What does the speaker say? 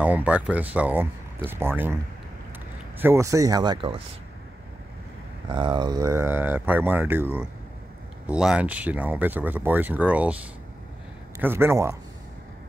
Own breakfast, so this morning. So we'll see how that goes. I probably want to do lunch, you know, visit with the boys and girls, because it's been a while.